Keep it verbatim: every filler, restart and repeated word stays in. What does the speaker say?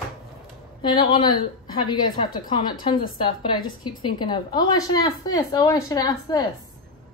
And I don't want to have you guys have to comment tons of stuff, but I just keep thinking of, oh, I should ask this. Oh, I should ask this.